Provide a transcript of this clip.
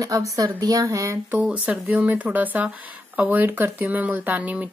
अब सर्दियां हैं तो सर्दियों में थोड़ा सा अवॉइड करती हूँ मैं मुल्तानी मिट्टी।